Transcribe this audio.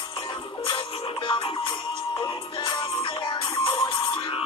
Just remember that I said.